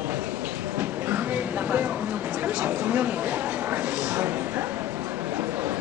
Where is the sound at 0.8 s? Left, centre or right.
Right.